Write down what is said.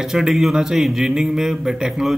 Bachelor degree होना चाहिए engineering में, टेक्नोलॉजी।